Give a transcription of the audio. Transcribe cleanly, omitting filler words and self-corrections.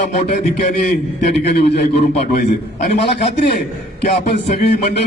मोठ्या ठिकाणी त्या ठिकाणी विजय करून पाठवायचे. आणि मला खात्री आहे की आपण सगळी मंडळी.